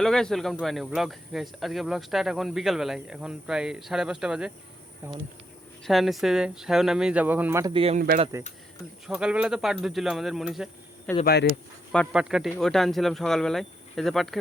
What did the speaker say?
Hello guys, welcome to my new blog. Guys, আজকে blog start এখন বিকালবেলায়, এখন প্রায় 5:30 বাজে। এখন সায়ন এসছে, সায়ন আমি যাবো এখন মাঠের দিকে এমনি বেড়াতে। সকালবেলা তো পাট ধুচ্ছিল আমাদের মনীষে, এই যে বাইরে পাট কাটি ওইটা আনছিলাম সকালবেলায়। এই যে পাট।